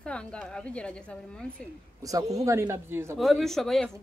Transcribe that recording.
Kanga abigerageza buri munsi. Gusa kuvuga ni na byiza. Wowe bishoboye vuga.